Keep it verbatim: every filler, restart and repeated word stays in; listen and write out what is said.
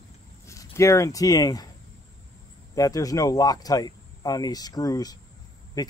Guaranteeing that there's no Loctite on these screws.